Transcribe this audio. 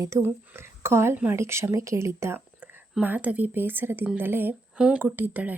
ಕಾಲ್ ಮಾಡಿ ಕ್ಷಮೆ ಕೇಳಿದ್ದ. ಮಾಧವಿ ಬೇಸರದಿಂದಲೇ ಹೂಗುಟ್ಟಿದ್ದಳಷ್ಟೆ.